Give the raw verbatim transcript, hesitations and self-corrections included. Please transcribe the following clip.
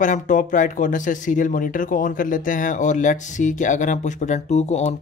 पर हम top right corner से सीरियल मॉनिटर को ऑन कर लेते हैं और let's see कि अगर हम push button to को ऑन।